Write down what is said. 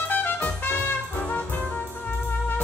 (no speech)